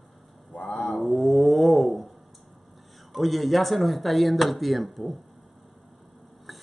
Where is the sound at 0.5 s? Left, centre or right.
Left.